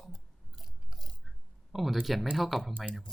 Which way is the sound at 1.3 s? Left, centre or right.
Centre.